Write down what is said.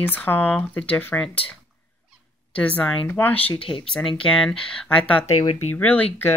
Haul, the different designed washi tapes. And again, I thought they would be really good.